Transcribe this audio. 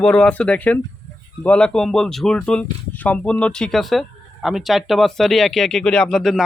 বড় আছে দেখেন, গলা কম্বল ঝুল টুল সম্পূর্ণ ঠিক আছে। আমি চারটা বাচ্চারই একে একে করে আপনাদের।